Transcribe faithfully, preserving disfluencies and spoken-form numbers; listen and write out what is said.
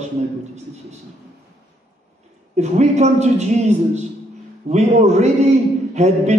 My boeties en sissies. If we come to Jesus, we already had been.